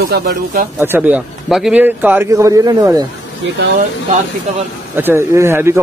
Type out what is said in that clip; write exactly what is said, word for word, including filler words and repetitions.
का बड़ू का। अच्छा भैया, बाकी भैया कार के कवर ये रहने वाले हैं? ये कवर कार के कवर। अच्छा, ये हैवी कवर।